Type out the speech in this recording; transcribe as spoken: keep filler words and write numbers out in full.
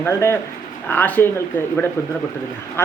ഞങ്ങളുടെ ആശയങ്ങൾക്ക് ഇവിടെ പിന്തുണ കിട്ടുന്നില്ല.